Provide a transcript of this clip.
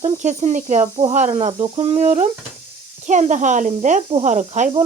Kesinlikle buharına dokunmuyorum. Kendi halinde buharı kayboluyor.